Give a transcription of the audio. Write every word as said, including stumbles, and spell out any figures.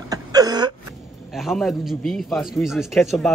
And how mad would you be if I squeeze this ketchup bottle?